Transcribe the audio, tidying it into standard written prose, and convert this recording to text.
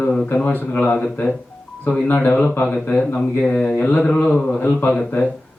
ಕನ್ವರ್ಷನ್ಗಳಾಗುತ್ತೆ. So ಇನ್ನ develop ಆಗುತ್ತೆ, ನಮಗೆ ಎಲ್ಲದರಲ್ಲೂ ಹೆಲ್ಪ್ ಆಗುತ್ತೆ.